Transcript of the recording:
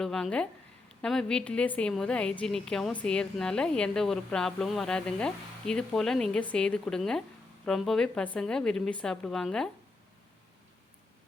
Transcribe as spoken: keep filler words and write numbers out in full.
சாப்பிடுவாங்க. நம்ம வீட்டிலே செய்யும் போது ஹைஜீனிக்காகவும் செய்கிறதுனால எந்த ஒரு ப்ராப்ளமும் வராதுங்க. இது போல் நீங்கள் செய்து கொடுங்க, ரொம்பவே பசங்க விரும்பி சாப்பிடுவாங்க.